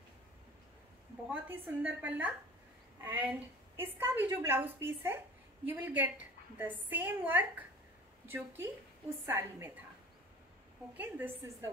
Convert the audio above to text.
बहुत ही सुंदर पल्ला। एंड इसका भी जो ब्लाउज पीस है, you will get the same work जो कि उस साड़ी में था। Okay, this is the